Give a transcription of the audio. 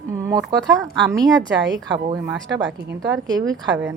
মোট কথা আমি আর যাই খাবো ওই মাছটা, বাকি কিন্তু আর কেউই খাবে না।